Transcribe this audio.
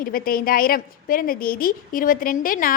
25,000. பிறந்த தேதி 22.